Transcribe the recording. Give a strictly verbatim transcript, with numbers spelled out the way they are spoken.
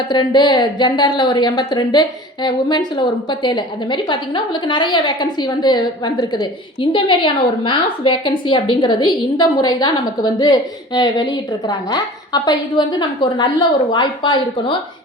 ரெண்டு, ஜெண்டரில் ஒரு எண்பத்தி ரெண்டு, உமன்ஸில் ஒரு முப்பத்தேழு, அந்த மாதிரி பார்த்தீங்கன்னா உங்களுக்கு நிறைய வேக்கன்சி வந்து வந்திருக்குது. இந்த மாதிரியான ஒரு மாஸ் வேக்கன்சி அப்படிங்கிறது இந்த முறை தான் நமக்கு வந்து வெளியிட்டிருக்கிறாங்க. அப்போ இது வந்து நமக்கு ஒரு நல்ல ஒரு வாய்ப்பாக இருக்கணும்.